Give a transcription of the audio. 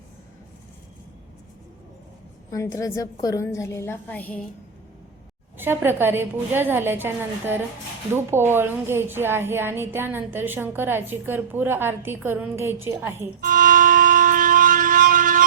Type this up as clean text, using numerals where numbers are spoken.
मंत्रजप करून झालेला आहे. अशा प्रकारे पूजा झाल्याच्या नंतर धूप ओवाळून घ्यायची आहे आणि त्यानंतर शंकराची कर्पूर आरती करून घ्यायची आहे.